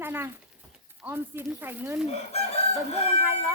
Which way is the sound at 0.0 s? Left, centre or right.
Right.